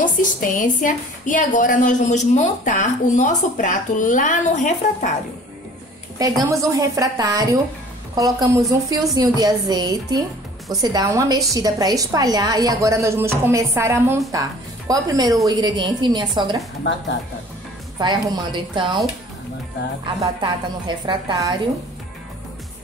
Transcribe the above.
Consistência. E agora nós vamos montar o nosso prato lá no refratário. Pegamos um refratário, colocamos um fiozinho de azeite, você dá uma mexida para espalhar e agora nós vamos começar a montar. Qual é o primeiro ingrediente, minha sogra? A batata. Vai arrumando então a batata no refratário.